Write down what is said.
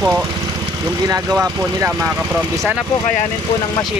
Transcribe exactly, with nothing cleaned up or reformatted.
Po yung ginagawa po nila, mga kapromdi. Sana po kayanin po ng machine.